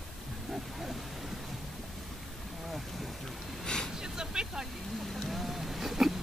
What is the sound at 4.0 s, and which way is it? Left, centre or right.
Vehicle, right.